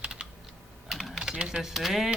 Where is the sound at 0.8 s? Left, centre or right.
Centre.